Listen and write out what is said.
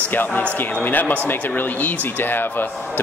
Scout in these games? I mean, that must make it really easy to have to